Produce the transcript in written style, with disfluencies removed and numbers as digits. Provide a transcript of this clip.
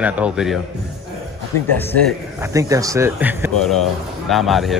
At the whole video. I think that's it. I think that's it. But now I'm out of here.